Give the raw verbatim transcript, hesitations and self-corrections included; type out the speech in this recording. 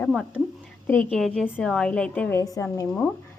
మొత్తం three kgs oil అయితే వేసాం మేము.